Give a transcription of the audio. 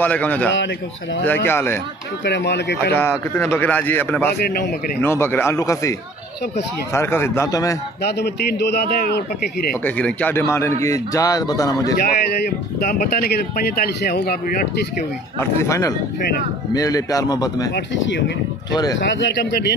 वालेकुम चाचा। वालेकुम सलाम। चाचा क्या हाल है? शुक्र है मालिक के। अच्छा, कितने बकरे आज ये अपने पास? बकरे 9 बकरे। 9 बकरे। आलू खसी? सब खसी है। सारे खसी। दांतों में? दांतों में 3, 2 दांत है और पक्के खीरे। पक्के खीरे। क्या डिमांड है इनकी? जायज़ बताना मुझे। जायज़ है, ये दाम बताने के 45 से होगा, 38 के होंगे। 38 फाइनल? फाइनल। मेरे लिए प्यार मोहब्बत में 38 ही होंगे। थोड़े 7,000 कम कर दिए।